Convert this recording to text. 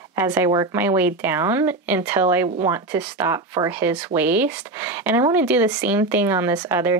as I work my way down until I want to stop for his waist. And I want to do the same thing on this other